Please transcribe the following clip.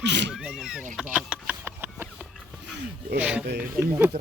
Ganiam teraz.